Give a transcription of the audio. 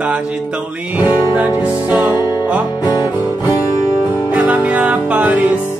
Tarde tão linda de sol, ó, ela me apareceu.